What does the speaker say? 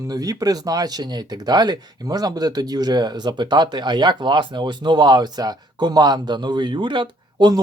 Нові призначення і так далі. І можна буде тоді вже запитати, а як, власне, ось нова оця команда, новий уряд.